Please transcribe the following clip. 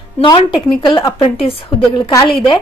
Non technical apprentice ಹುದ್ದೆಗಳು ಖಾಲಿ ಇದೆ.